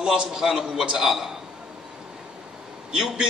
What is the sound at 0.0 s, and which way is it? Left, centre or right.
A man's voice, centre.